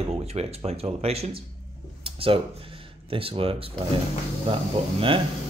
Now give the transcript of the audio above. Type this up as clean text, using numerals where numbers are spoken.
Which we explain to all the patients. So this works via that button there.